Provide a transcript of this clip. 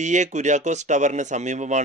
PA Kuriakose ടവറിന് സമീപമാണ്.